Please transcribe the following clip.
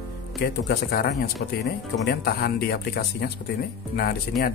Oke, tugas sekarang yang seperti ini. Kemudian tahan di aplikasinya seperti ini. Nah, di sini.